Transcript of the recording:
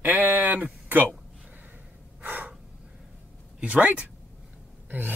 And go. He's right.